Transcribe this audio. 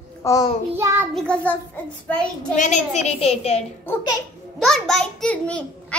Oh. Yeah, because of it's very dangerous. When it's irritated. Okay, don't bite me.